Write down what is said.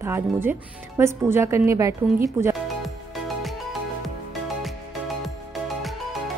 था आज मुझे। बस पूजा करने बैठूंगी। पूजा।